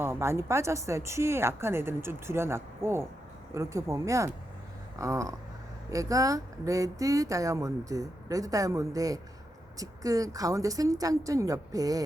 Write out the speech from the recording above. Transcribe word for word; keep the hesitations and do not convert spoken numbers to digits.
많이 빠졌어요. 추위에 약한 애들은 좀 들여놨고, 이렇게 보면 어, 얘가 레드 다이아몬드, 레드 다이아몬드의 지금 가운데 생장점 옆에.